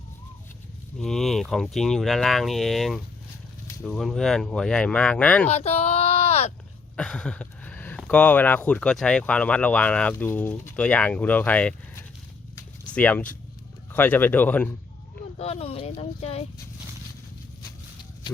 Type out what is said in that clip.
นี่ของจริงอยู่ด้านล่างนี่เอง ดูเพื่อนๆ หัวใหญ่มากนั่น ขอโทษ ก็เวลาขุดก็ใช้ความระมัดระวังนะครับ ดูตัวอย่างคุณอภัยเสียมค่อยจะไปโดน ขอโทษหนูไม่ได้ตั้งใจ